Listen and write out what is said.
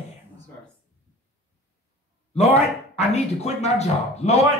Lord, I need to quit my job. Lord,